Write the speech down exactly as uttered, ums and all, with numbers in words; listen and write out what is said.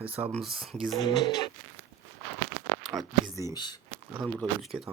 Hesabımız gizli mi? Evet, gizliymiş. Zaten burada gözüküyor, tamam.